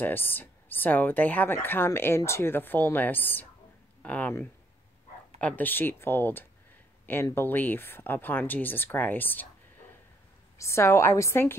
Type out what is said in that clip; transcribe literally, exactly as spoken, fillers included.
So they haven't come into the fullness um, of the sheepfold in belief upon Jesus Christ. So I was thinking